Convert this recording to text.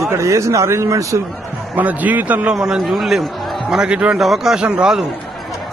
ఇక్కడ చేసిన అరేంజ్మెంట్స్ మన జీవితంలో మనం చూడలేము, మనకి ఇటువంటి అవకాశం రాదు.